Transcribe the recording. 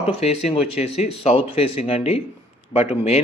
Facing వచ్చేసి south facing అండి. But main.